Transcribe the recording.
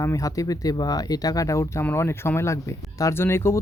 আমি হাতে পেতে বা এই টাকাটা উঠতে আমার অনেক সময় লাগবে। তার জন্য এই কবুতর।